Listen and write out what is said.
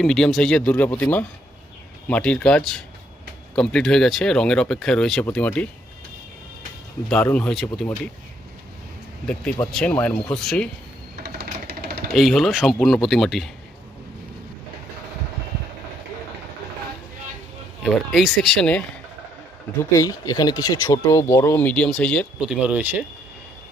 Medium সাইজের দুর্গা প্রতিমা, মাটির কাজ কমপ্লিট হয়ে গেছে, রঙের অপেক্ষায় রয়েছে প্রতিমাটি। দারুণ হয়েছে প্রতিমাটি, দেখতেই পাচ্ছেন মায়ের মুখশ্রী। এই হলো সম্পূর্ণ প্রতিমাটি। এবার এই সেকশনে ঢুকেই এখানে কিছু ছোট বড় মিডিয়াম সাইজের প্রতিমা রয়েছে।